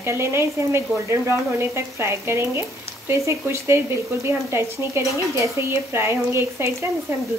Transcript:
कर लेना है। इसे हमें गोल्डन ब्राउन होने तक फ्राई करेंगे। तो इसे कुछ देर बिल्कुल भी हम टच नहीं करेंगे। जैसे ये फ्राई होंगे एक साइड से, हम इसे।